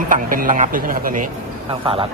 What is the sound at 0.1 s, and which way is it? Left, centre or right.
A man's voice, right.